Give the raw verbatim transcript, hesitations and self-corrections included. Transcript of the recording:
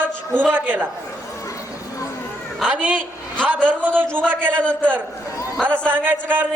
उभा केला. आणि हा धर्मध्वज उभा केल्यानंतर मला सांगायचं कारण.